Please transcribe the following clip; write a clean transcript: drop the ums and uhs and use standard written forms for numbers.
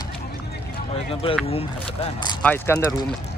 और इसमें पूरा रूम है, पता है ना? हाँ, इसके अंदर रूम है।